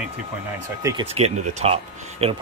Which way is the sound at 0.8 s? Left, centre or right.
Centre.